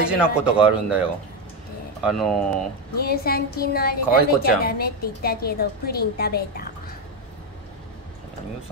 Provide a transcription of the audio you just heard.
事なことがあるんだよ。乳酸菌のあれ食べちゃダメって言ったけど、プリン食べた。乳酸。